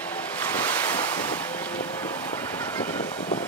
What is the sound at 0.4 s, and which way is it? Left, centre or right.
Waves, centre.